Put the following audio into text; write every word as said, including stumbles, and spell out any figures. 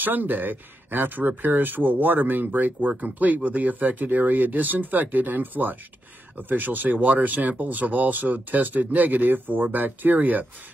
Sunday after repairs to a water main break were complete, with the affected area disinfected and flushed. Officials say water samples have also tested negative for bacteria.